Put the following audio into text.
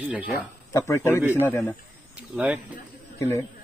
Jaise. Tapra ekta bi dise na dia nai? Nai. Kile?